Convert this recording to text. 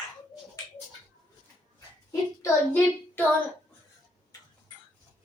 Lipton, Lipton.